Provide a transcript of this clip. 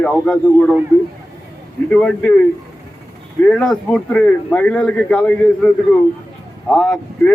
అవకాశం కూడా ఉంది. ఇటువంటి క్రీడా స్ఫూర్తిని మహిళలకి కలగజేసినందుకు ఆ క్రీడా.